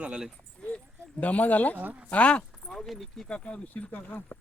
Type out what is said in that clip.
दमा झाला हा. निक्की काका, ऋषील काका.